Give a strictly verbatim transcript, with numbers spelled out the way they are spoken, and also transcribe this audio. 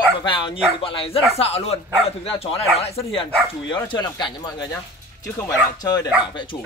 Mà vào nhìn thì bọn này rất là sợ luôn. Nhưng mà thực ra chó này nó lại rất hiền, chủ yếu là chơi làm cảnh nha mọi người nhá, chứ không phải là chơi để bảo vệ chủ.